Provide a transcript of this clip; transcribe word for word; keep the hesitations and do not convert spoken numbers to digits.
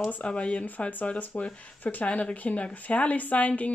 Aber jedenfalls soll das wohl für kleinere Kinder gefährlich sein, ging.